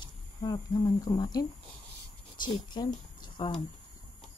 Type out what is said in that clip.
Sarap naman kumain. Chicken. Tsaka